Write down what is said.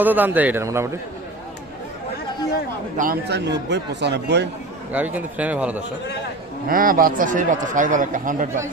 কত দাম দেয় এটার মোটামুটি? দাম চাই 90-95। গাড়ি কিন্তু ফ্রেমে ভালো দর্শক। হ্যাঁ, বাচ্চা সেই বাচ্চা, সাইবার একটা 100 বাচ্চা।